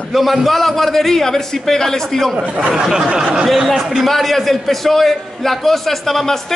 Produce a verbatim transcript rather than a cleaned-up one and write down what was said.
Lo mandó a la guardería a ver si pega el estirón. Y en las primarias del P S O E la cosa estaba más tensa.